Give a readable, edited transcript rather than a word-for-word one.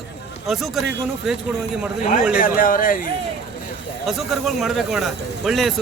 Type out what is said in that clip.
ಹಸು ಕರಿಗೂ ಫ್ರೇಜ್ ಕೊಡುವಂಗೆ ಮಾಡಿದ್ರೆ ಇನ್ನೂ ಒಳ್ಳೆಯದು. ಹಸು ಕರುಗಳು ಮಾಡಬೇಕು ಅಣ್ಣ, ಒಳ್ಳೆಯ.